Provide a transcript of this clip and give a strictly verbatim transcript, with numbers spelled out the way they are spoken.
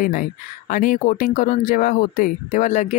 नाही. आणि कोटिंग करून जेव्हा होते तेव्हा लगेच.